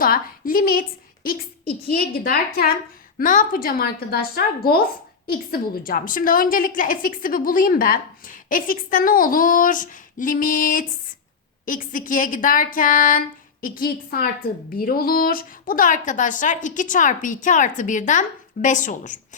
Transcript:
Da limit x 2'ye giderken ne yapacağım arkadaşlar? Gof x'i bulacağım. Şimdi öncelikle fx'i bir bulayım ben. Fx'te ne olur? Limit x 2'ye giderken 2x artı 1 olur. Bu da arkadaşlar 2 çarpı 2 artı 1'den 5 olur.